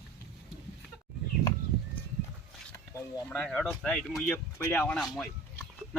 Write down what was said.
હું હમણાં હેડો સાઈડમાં એ પડ્યા વણા મોય.